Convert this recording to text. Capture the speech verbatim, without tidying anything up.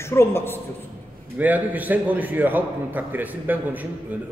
Meşhur olmak istiyorsun. Veya diyor ki sen konuş diyor, halk bunu takdir etsin, ben konuşayım. Öyle.